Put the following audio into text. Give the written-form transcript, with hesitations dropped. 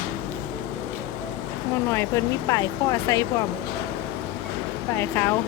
งัวน้อยเพิ่นมีป้ายคอใส่พร้อม ป้ายขาว